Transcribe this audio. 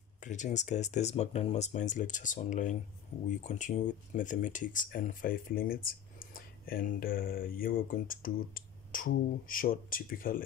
Greetings guys, this is Magnanimous Minds Lectures Online. We continue with mathematics and 5 limits, and here we're going to do two short typical